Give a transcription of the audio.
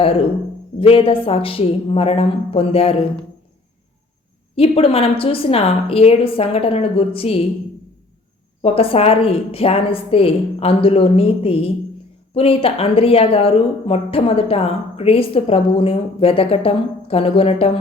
వేద సాక్షి మరణం పొందారు. ఇప్పుడు మనం చూసిన 7 సంఘటనల గురించి ఒకసారి ధ్యానిస్తే అందులో నీతి, పునీత అంద్రియా గారు మొట్టమొదట క్రీస్తు ప్రభువును వెతకటం, కనుగొనటం.